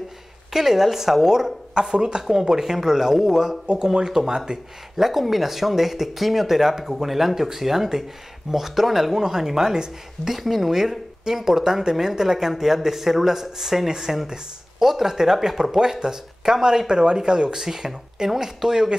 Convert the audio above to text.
Que le da el sabor a frutas como por ejemplo la uva o como el tomate. La combinación de este quimioterápico con el antioxidante mostró en algunos animales disminuir importantemente la cantidad de células senescentes. Otras terapias propuestas, cámara hiperbárica de oxígeno. En un estudio que